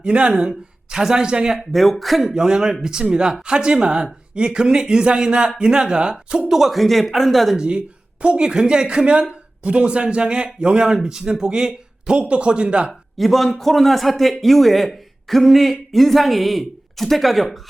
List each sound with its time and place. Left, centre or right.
0.0 s speech: right
1.7 s speech: centre
2.3 s speech: centre
6.5 s speech: centre
7.5 s a man's voice: centre
12.9 s speech: centre